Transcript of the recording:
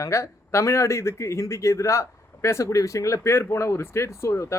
தமிழ்நாடு இதுக்கு ஹிந்திக்கு எதிராக பேசக்கூடிய விஷயங்களில் பேர் போன ஒரு ஸ்டேட். ஸோ